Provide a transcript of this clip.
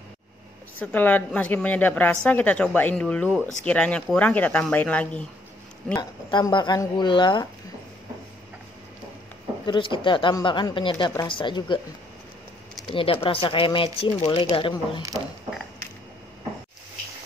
Setelah masukin penyedap rasa, kita cobain dulu. Sekiranya kurang kita tambahin lagi. Ini tambahkan gula. Terus kita tambahkan penyedap rasa juga. Penyedap rasa kayak mecin boleh, garam boleh.